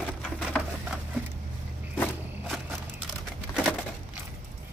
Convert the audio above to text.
(no speech)